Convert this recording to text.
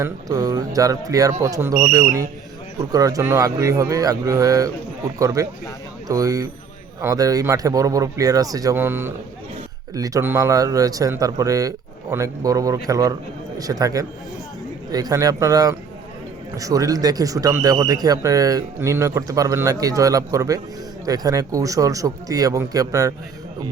তো যার প্লেয়ার পছন্দ হবে উনি পুর করার জন্য আগ্রহী হবে, আগ্রহী হয়ে পুর করবে। তো ওই আমাদের এই মাঠে বড় বড় প্লেয়ার আছে, যেমন লিটন মালা রয়েছেন, তারপরে অনেক বড় বড় খেলোয়াড় এসে থাকেন। এখানে আপনারা শরীর দেখে, সুঠাম দেহ দেখে আপনি নির্ণয় করতে পারবেন না কে জয়লাভ করবে। তো এখানে কৌশল, শক্তি এবং কি আপনার।